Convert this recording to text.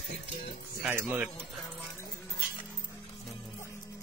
ใกล้มืด